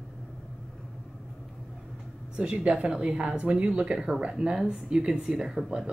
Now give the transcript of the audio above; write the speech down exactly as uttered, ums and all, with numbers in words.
So she definitely has, when you look at her retinas, you can see that her blood